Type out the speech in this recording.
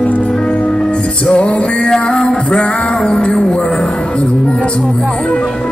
You told me how proud you were, but I walked away.